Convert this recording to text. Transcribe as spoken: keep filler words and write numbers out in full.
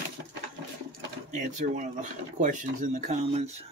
Answer one of the questions in the comments.